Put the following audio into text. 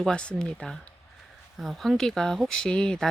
왔습니다. 환기가 혹시